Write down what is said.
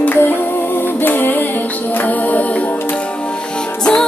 Des neiges.